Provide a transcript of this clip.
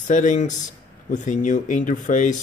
Settings with a new interface.